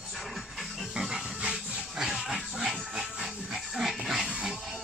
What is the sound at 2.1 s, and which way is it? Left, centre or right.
Dog, centre.